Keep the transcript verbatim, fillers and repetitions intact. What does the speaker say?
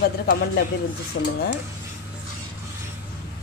பார்த்துட்டு கமெண்ட்டில் எப்படி இருந்துச்சு சொல்லுங்கள்.